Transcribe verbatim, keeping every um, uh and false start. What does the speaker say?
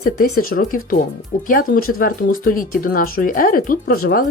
Тисяч років тому. У п'ятому-четвертому столітті до нашої ери тут проживали.